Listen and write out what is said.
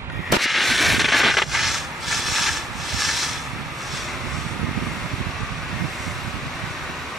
(no speech)